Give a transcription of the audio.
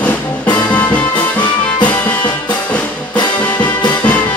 (no speech)